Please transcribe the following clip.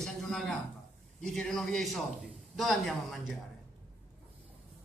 Senza una gamba, gli tirano via i soldi. Dove andiamo a mangiare?